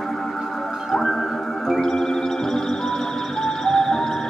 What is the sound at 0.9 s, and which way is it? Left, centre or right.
Music, centre.